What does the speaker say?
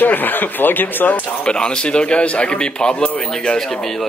Plug himself. But honestly though, guys, I could be Pablo and you guys could be